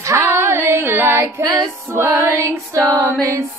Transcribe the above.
Howling like a swirling storm in.